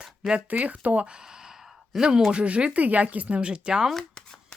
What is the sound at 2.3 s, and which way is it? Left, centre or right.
Speech, right.